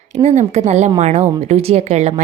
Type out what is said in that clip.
ഇന്ന് നമുക്ക് നല്ല മണവും രുചിയൊക്കെയുള്ള